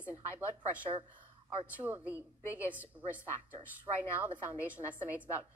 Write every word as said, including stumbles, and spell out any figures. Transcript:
And high blood pressure are two of the biggest risk factors. Right now, the foundation estimates about